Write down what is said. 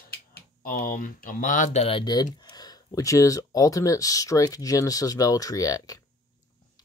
A mod that I did, which is Ultimate Strike Genesis Valtryek.